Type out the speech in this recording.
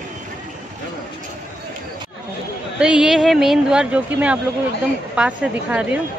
तो ये है मेन द्वार, जो कि मैं आप लोगों को एकदम पास से दिखा रही हूँ।